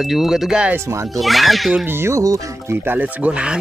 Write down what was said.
Juga tuh guys, mantul mantul. Yuhu, kita let's go lagi.